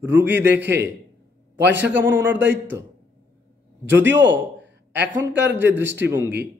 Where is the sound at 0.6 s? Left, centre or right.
Right.